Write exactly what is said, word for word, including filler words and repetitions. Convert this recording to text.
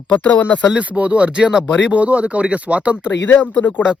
ಪತ್ರವನ್ನ ಸಲ್ಲಿಸಬಹುದು, ಅರ್ಜಿಯನ್ನ ಬರೀಬಹುದು. ಅದಕ್ಕೆ ಅವರಿಗೆ ಸ್ವಾತಂತ್ರ್ಯ ಇದೆ ಅಂತಲೂ ಕೂಡ.